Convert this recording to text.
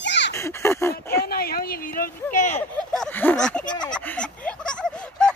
태연아, 형이 밀어줄게.